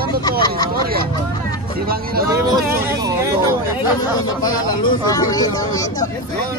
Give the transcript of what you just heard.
Toda la historia. Si van a ir a Cuando pagan la luz.